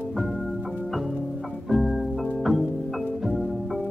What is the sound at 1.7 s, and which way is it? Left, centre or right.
Music, centre.